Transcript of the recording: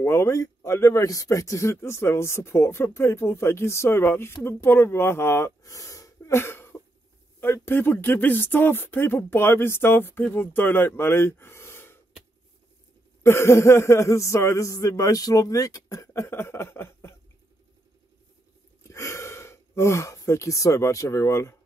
Overwhelming. I never expected this level of support from people. Thank you so much from the bottom of my heart. Like, people give me stuff, people buy me stuff, people donate money. Sorry, this is emotional, Nick. Oh, thank you so much, everyone.